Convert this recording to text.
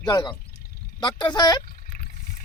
Jalgaon. Doctor Saheb.